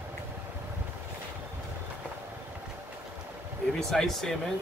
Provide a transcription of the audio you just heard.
ये भी size same है।